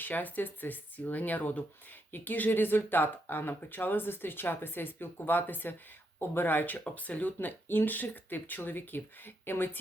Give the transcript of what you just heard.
Щастя – це зцілення роду. Який же результат? Анна почала зустрічатися і спілкуватися, обираючи абсолютно інших тип чоловіків. Емоційно.